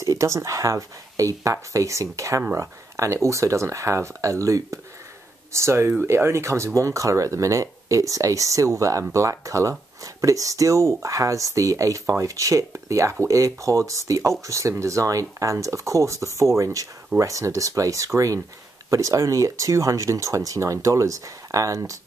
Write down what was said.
It doesn't have a back-facing camera, and it also doesn't have a loop. So it only comes in one colour at the minute. It's a silver and black colour, but it still has the A5 chip, the Apple AirPods, the ultra slim design, and of course the 4-inch Retina display screen. But it's only at $229, and